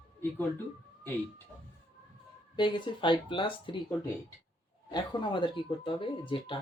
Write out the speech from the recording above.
Equal to 8 পেয়ে গেছি, 5 plus 3 equal to 8। এখন আমাদের কি করতে হবে? যে।